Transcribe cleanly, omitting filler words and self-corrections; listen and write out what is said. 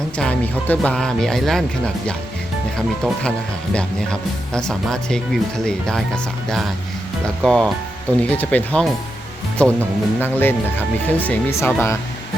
างจานมีเคาน์เตอร์บาร์มี island ขนาดใหญ่นะครับ มีโต๊ะทานอาหารแบบนี้ครับ และสามารถ take view ทะเลได้กระสระได้ แล้วก็ตรงนี้ก็จะเป็นห้อง โซนของมุมนั่งเล่นนะครับ มีเครื่องเสียงมี soundbar.